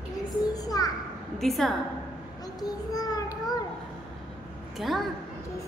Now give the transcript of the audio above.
दिशा। दिशा। क्या?